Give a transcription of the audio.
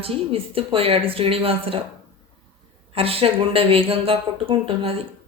విస్తుపోయాడు శ్రీనివాసరావు. హర్ష గుండె వేగంగా కొట్టుకుంటున్నది.